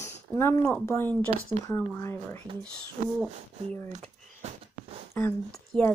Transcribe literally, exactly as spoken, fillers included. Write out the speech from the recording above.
And I'm not buying Justin Hammer either. He's so weird. And he has.